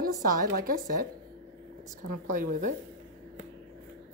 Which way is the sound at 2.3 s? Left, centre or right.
Right.